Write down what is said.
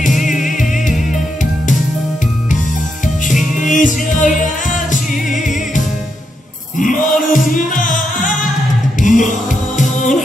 잊어야지. 먼 날.